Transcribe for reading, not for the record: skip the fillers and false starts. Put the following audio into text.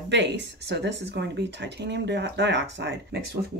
Base, so this is going to be titanium dioxide mixed with